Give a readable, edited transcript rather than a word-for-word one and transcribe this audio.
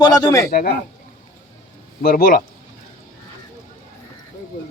बोला तुम्ही. बरं, बोला.